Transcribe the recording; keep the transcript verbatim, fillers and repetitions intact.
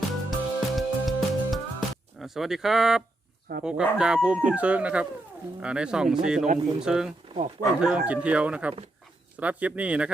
อ่าสวัสดีครับ พบกับจ่าภูมิคุมเซิงนะครับอ่าในส่องซีนมคุมเซิง บันเทิงกินเที่ยวนะครับ สำหรับคลิปนี้นะครับ